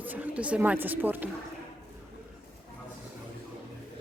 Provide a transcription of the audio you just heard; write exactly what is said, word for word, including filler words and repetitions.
Хтось займається спортом.